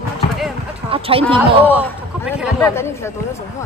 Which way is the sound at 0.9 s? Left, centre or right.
Centre.